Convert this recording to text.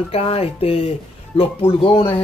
Los pulgones.